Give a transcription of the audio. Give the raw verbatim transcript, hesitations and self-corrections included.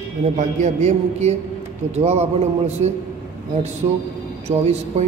અને ભાગ્યા બે મૂકીએ તો જવાબ આપણને મળશે આઠસો ચોવીસ પોઈન્ટ.